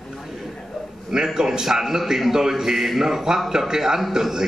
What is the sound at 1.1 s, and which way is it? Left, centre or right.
A man's voice, right.